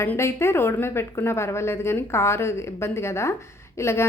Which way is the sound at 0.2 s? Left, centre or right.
Left.